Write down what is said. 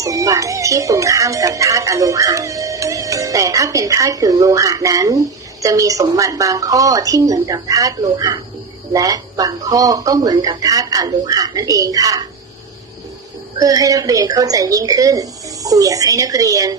สมบัติที่ตรงข้ามกับธาตุอโลหะ แต่ถ้าเป็นธาตุกึ่งโลหะนั้น จะมีสมบัติบางข้อที่เหมือนกับธาตุโลหะ และบางข้อก็เหมือนกับธาตุอโลหะนั่นเองค่ะ เพื่อให้นักเรียนเข้าใจยิ่งขึ้น ครูอยากให้นักเรียน